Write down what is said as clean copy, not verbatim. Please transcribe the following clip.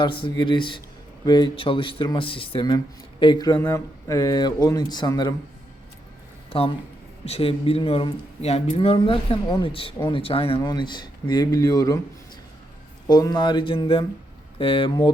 Anahtarsız giriş ve çalıştırma sistemi. Ekranı 13 sanırım. Tam şey bilmiyorum. Yani bilmiyorum derken 13, 13, aynen 13 diye biliyorum. Onun haricinde mod.